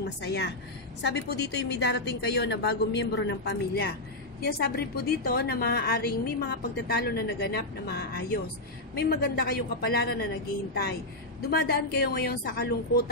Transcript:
Masaya. Sabi po dito ay may darating kayo na bagong miyembro ng pamilya. Kaya sabi po dito na maaaring may mga pagtatalo na naganap na maaayos. May maganda kayong kapalaran na naghihintay. Dumadaan kayo ngayon sa kalungkutan.